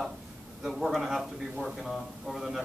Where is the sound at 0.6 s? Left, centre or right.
Centre.